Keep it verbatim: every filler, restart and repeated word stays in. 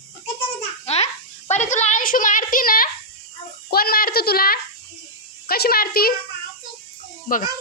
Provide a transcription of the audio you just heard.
आ? परी, तुला अंशू मारती ना? कोण मारतो तुला? कशी मारती बघा.